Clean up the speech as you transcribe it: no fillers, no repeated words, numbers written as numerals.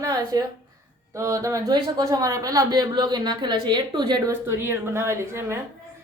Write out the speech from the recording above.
બનાવે છે. તો તમે જોઈ શકો છો, મારા પહેલા બે બ્લોગ એ નાખેલા છે. A to Z વસ્તુ રિયલ બનાવેલી છે મેં.